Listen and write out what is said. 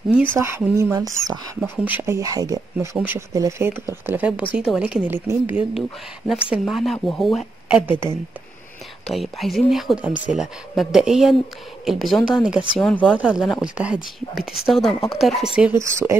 Nie صح و niemals صح، مفهومش اي حاجة، مفهومش اختلافات غير اختلافات بسيطة، ولكن الاتنين بيدوا نفس المعنى وهو ابدا. طيب عايزين ناخد أمثلة. مبدئيا ال besondere Negation Wörter اللي أنا قلتها دي بتستخدم أكتر في صيغة السؤال.